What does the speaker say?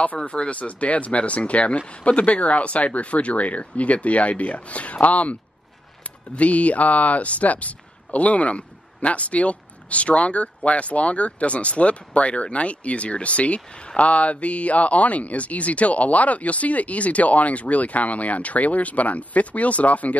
I often refer to this as Dad's medicine cabinet, but the bigger outside refrigerator. You get the idea. The steps, aluminum, not steel, stronger, lasts longer, doesn't slip, brighter at night, easier to see. The awning is EasyTilt. A lot of, you'll see the EasyTilt awnings really commonly on trailers, but on fifth wheels it often gets